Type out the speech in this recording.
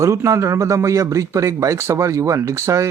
ભરૂચના નર્મદા મૈયા બ્રિજ પર એક બાઇક સવાર યુવાન રિક્ષાએ